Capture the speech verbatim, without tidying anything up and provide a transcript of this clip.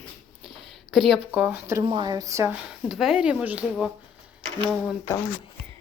Крепко тримаються двері, можливо, ну, вон там.